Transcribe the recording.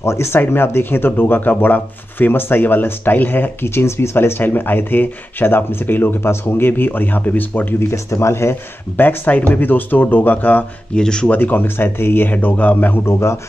और इस साइड में आप देखें तो डोगा का बड़ा फेमस सा ये वाला स्टाइल है, की चेन्स पीस वाले स्टाइल में आए थे, शायद आप में से कई लोगों के पास होंगे भी। और यहाँ पे भी स्पॉट यूवी का इस्तेमाल है। बैक साइड में भी दोस्तों डोगा का ये जो शुरुआती कॉमिक्स आए थे, ये है डोगा, मैं हूँ डोगा।